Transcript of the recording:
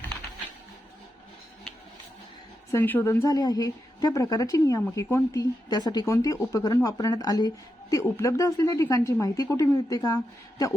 संशोधन झाले आहे, त्या प्रकाराची नियामकी कोणती, त्यासाठी कोणते उपकरण वापरण्यात आले, ते उपलब्ध असलेल्या ठिकाणची माहिती कुठे मिळते का, त्या.